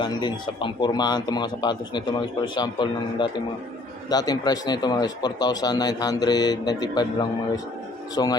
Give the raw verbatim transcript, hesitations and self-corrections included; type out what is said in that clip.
Din sa pampurmahan itong mga sapatos nito mga guys. For example, ng dating mga dating price nito mga guys, four thousand nine hundred ninety-five lang mga guys. So ngayon